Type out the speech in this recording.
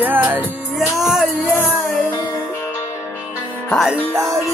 Yeah. I love.